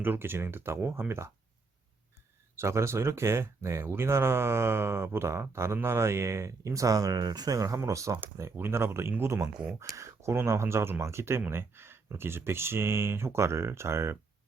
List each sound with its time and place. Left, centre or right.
0.0 s speech: right
2.6 s speech: right
9.7 s speech: right